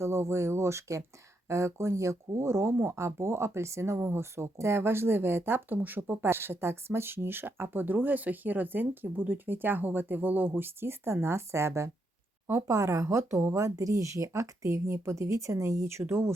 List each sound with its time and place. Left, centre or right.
0.0 s speech: right